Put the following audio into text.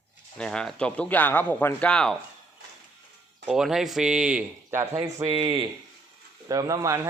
เนี่ยฮะจบทุกอย่างครับ6,900โอนให้ฟรี จัดให้ฟรี เติมน้ำมัน